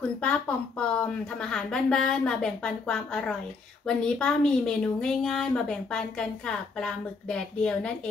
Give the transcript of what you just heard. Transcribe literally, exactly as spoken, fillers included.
คุณป้าปอมปอมทำอาหารบ้านๆมาแบ่งปันความอร่อย วันนี้ป้ามีเมนูง่ายๆ มาแบ่งปันกันค่ะ ปลาหมึกแดดเดียวนั่นเอง